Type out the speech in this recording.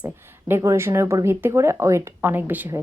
ডেকোরেশনের উপর ভিত্তি করে ওয়েট অনেক বেশি হয়ে।